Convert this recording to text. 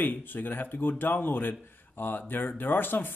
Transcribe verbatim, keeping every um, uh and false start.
So you're gonna have to go download it. Uh, there, there are some